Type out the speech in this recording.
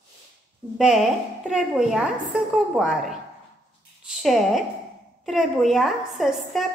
B trebuia să coboare. C trebuia să stea.